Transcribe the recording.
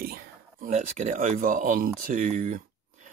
Let's get it over onto